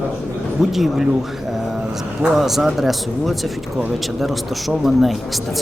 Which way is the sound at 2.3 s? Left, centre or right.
Centre.